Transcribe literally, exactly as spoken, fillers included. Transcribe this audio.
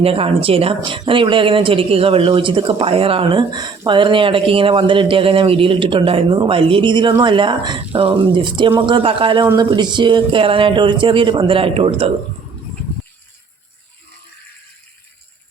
പിന്നെ കാണിച്ചു തരാം. അങ്ങനെ ഇവിടെയൊക്കെ ഞാൻ ചെടിക്കൊക്കെ വെള്ളം ഒഴിച്ച്, ഇതൊക്കെ പയറാണ്. പയറിനെ ഇടയ്ക്ക് ഇങ്ങനെ പന്തലിട്ടൊക്കെ ഞാൻ വീഡിയോയിൽ ഇട്ടിട്ടുണ്ടായിരുന്നു. വലിയ രീതിയിലൊന്നും അല്ല, ജസ്റ്റ് നമുക്ക് തൽക്കാലം ഒന്ന് പിടിച്ച് കയറാനായിട്ട് ഒരു ചെറിയൊരു പന്തലായിട്ട് കൊടുത്തത്.